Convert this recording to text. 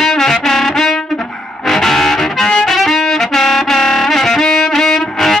(no speech)